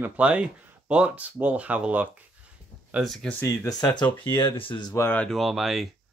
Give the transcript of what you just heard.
Going to play, but we'll have a look. As you can see, the setup here, this is where I do all my